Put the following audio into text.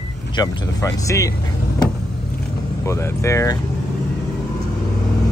Jump into the front seat. Pull that there.